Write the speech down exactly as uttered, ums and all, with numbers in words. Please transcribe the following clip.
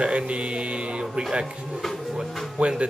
Any react what when the